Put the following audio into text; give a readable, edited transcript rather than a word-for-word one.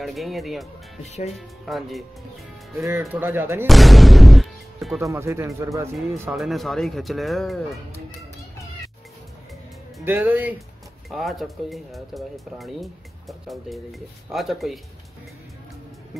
گئیاں ایہدیاں۔ اچھا جی۔ ہاں جی۔ ریٹ تھوڑا زیادہ نہیں؟ کو تاں مسے 300 روپے سی، سالے نے سارے ہی کھچ لئے۔ دے دیو جی۔ آہ چکو جی، ہے تاں ویسے پرانی، پر چل دے دئیے۔ آہ چکو جی۔